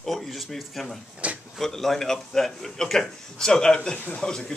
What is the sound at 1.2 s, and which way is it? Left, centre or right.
Speech, right.